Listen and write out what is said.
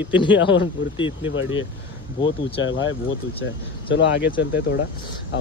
इतनी और मूर्ति इतनी बड़ी है, बहुत ऊंचा है भाई, बहुत ऊंचा है। चलो आगे चलते हैं थोड़ा।